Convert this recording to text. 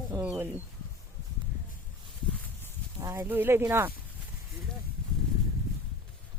โอ้ย ไปลุยเลยพี่น้อง